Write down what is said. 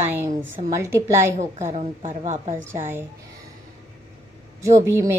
Times multiply होकर उन पर वापस जाए। जो भी।